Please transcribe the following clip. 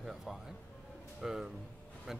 Herfra, ikke? Men